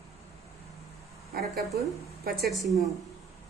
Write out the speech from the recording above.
அரை கப்பு பச்சரிசி மாவு.